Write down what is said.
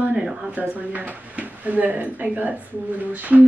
I don't have those on yet. And then I got some little shoes.